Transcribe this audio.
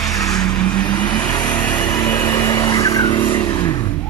(no speech)